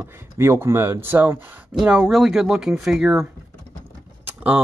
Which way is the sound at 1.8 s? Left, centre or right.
Centre.